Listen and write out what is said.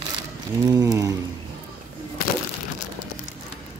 Mmm.